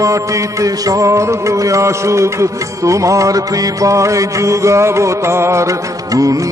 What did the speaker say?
মাটিতে স্বর্গ আসুক, তোমার কৃপায় যুগাবতার গুণ।